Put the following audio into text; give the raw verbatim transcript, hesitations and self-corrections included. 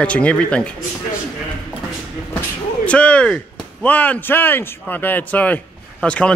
Catching everything. Two, one, change. My bad, sorry. I was commentating.